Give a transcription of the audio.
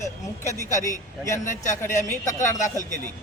मुख्याधिकारी यांच्याकडे आम्ही तक्रार दाखल केली.